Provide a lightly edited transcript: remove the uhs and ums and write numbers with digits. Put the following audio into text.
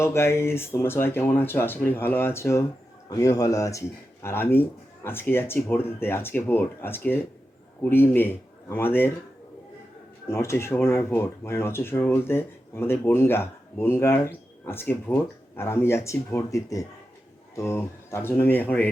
Guys, তোমরা সবাই কেমন আছো? আশা করি ভালো আছো। আমিও ভালো আছি। আর আমি আজকে যাচ্ছি ভোট দিতে। আজকে ভোট, আজকে 20 মে আমাদের নর্থ 24 পরগনার ভোট। মানে নর্থ 24 পরগনা বলতে আমাদের বনগাঁর আজকে ভোট। আর আমি যাচ্ছি ভোট দিতে। তো তার জন্য আমি এখন রেডি।